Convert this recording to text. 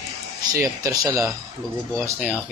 Kasi after sala, magbubukas na yung aking